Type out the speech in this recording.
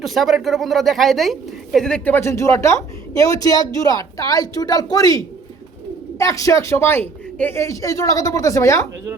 একটু সেপারেট করে বন্ধুরা দেখাই দেই। এই যে দেখতে পাচ্ছেন জোড়াটা, এ হচ্ছে এক জোড়া টাই চুটাল করি 100 100 ভাই। এই জোড়াটা কত পড়তেছে ভাইয়া?